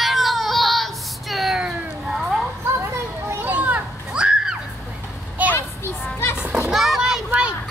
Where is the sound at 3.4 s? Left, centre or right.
Right.